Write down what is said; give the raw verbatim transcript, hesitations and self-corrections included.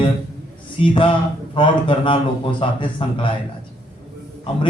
સીધા ફ્રોડ કરનાર લોકો સાથે સંકળાયેલા છે. અમરેલી.